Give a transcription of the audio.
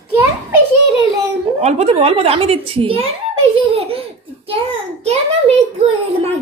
কেন বেশি দিলেন? অল্প দেবো, অল্প দেবো, আমি দিচ্ছি। কেন বেশি, কেন মিস করে?